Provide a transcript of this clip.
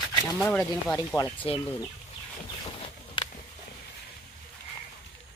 നമ്മളിവിടെ ഇതിന് പറയും കുളച്ചേമ്പ്.